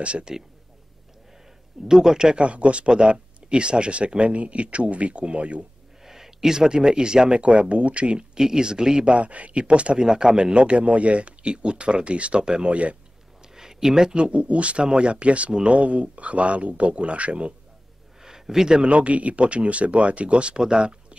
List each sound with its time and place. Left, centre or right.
0.3 s speech: centre
1.9 s speech: centre
2.3 s speech: right
6.0 s speech: centre; by 8.3 s right
8.4 s speech: right
9.1 s speech: right
9.9 s speech: right
13.6 s a sound: centre
14.1 s speech: right
18.2 s a sound: centre
18.8 s speech: right